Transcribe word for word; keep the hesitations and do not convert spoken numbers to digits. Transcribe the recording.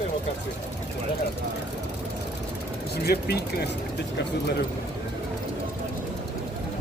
Lokaci. Myslím, že píkne teďka v tuhle dobu.